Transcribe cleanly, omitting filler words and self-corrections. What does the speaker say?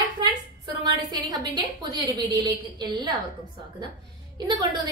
Friends, സുറുമ designing ഹബിന്റെ പുതിയൊരു വീഡിയോയിലേക്ക് എല്ലാവർക്കും സ്വാഗതം. ഇന്ന് കൊണ്ടുവന്നിരിക്കുന്നത്